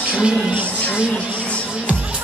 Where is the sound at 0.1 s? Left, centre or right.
Centre.